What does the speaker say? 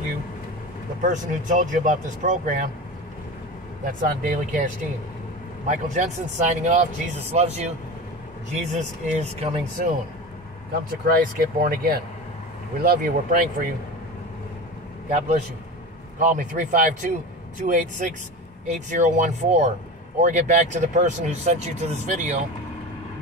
You, the person who told you about this program that's on Daily Cash Team. Michael Jensen signing off. Jesus loves you. Jesus is coming soon. Come to Christ, get born again. We love you. We're praying for you. God bless you. Call me 352-286-8014 or get back to the person who sent you to this video.